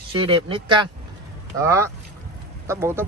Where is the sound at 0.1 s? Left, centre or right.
Centre.